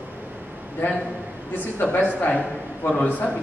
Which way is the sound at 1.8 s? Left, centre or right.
Left.